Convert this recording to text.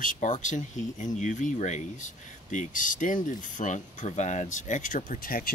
Sparks and heat and UV rays. The extended front provides extra protection.